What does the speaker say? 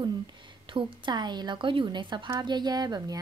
คุณทุกข์ใจแล้วก็อยู่ในสภาพแย่ๆแบบนี้